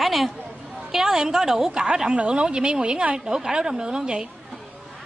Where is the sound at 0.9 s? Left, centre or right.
Centre.